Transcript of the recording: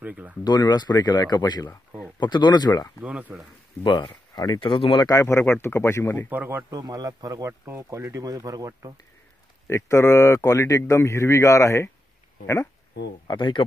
Spray केला. दोन वेळा स्प्रे केला आहे कपाशीला? हो. फक्त दोनच वेळा? दोनच वेळा. बर, आणि त्याचा तुम्हाला काय फरक वाटतो कपाशीमध्ये? खूप फरक वाटतो, मालात फरक वाटतो, क्वालिटीमध्ये फरक वाटतो. एकतर क्वालिटी एकदम हिरवीगार आहे, है ना? हो. आता ही.